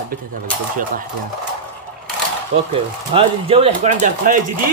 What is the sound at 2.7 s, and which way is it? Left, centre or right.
Speech, right.